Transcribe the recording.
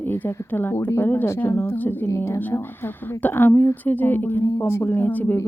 এই জ্যাকেটটা লাগতে পারে, যার জন্য হচ্ছে যে নিয়ে আসা। তো আমি হচ্ছে যে এখানে কম্বল নিয়েছি।